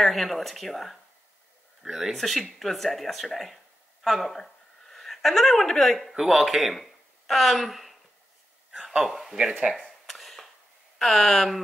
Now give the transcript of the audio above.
Handle of tequila. Really? So she was dead yesterday. Hungover. And then I wanted to be like... Who all came? Oh, we got a text.